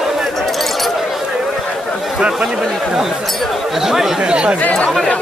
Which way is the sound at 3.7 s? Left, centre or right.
Centre.